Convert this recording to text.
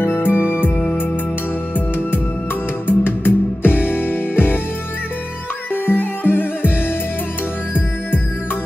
(no speech)